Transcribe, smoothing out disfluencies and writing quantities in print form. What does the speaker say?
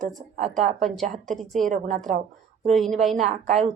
आता पंच्याहत्तरीचे रघुनाथराव. रोहिणीबाईंना काय.